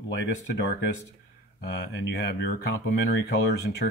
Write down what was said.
lightest to darkest, and you have your complementary colors and